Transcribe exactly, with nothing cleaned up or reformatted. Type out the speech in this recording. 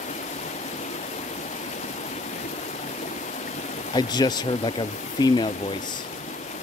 I just heard like a female voice.